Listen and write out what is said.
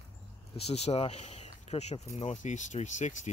This is Christian from Northeast 360.